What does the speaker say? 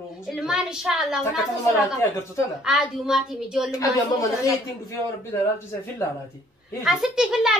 Ilmaan inshaa Allah Takka tana malaattee agartu tana. Aadii umaatiin ijoollummaa. Qabi amma mana keetiin dhufee yoo rabbi dalaabchise fillaalaati. Asitti fillaa.